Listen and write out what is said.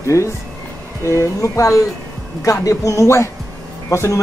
Nou pral gade pou nou wè. Paske nou.